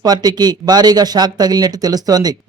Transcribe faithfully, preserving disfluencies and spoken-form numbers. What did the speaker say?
పార్టీకి భారీగా షాక్ తగిలినట్టు తెలుస్తోంది.